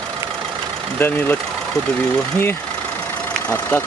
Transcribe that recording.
Денні ходові вогні. А так.